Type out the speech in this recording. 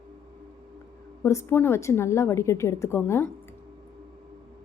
ஒரு ஸ்பூனை வச்சு நல்லா வடிகட்டி எடுத்துக்கோங்க.